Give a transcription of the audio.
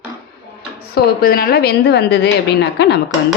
so இப்போ இது நல்லா வெந்து வந்தது அப்படின்னாக்கா நமக்கு வந்து